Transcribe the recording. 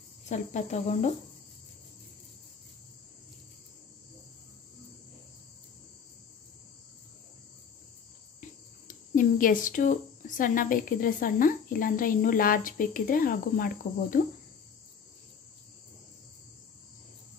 ಸ್ವಲ್ಪ ತಗೊಂಡು ನಿಮಗೆ ಎಷ್ಟು ಸಣ್ಣ ಬೇಕಿದ್ರೆ ಸಣ್ಣ, ಇಲ್ಲಾಂದರೆ ಇನ್ನೂ ಲಾರ್ಜ್ ಬೇಕಿದ್ರೆ ಹಾಗೂ ಮಾಡ್ಕೋಬೋದು.